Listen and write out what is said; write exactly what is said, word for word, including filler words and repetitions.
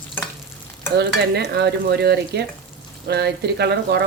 അതുപോലെ തന്നെ ആ ഒരു മോരുകറിക്ക് ഇത്തിരി കളർ കുറവ്.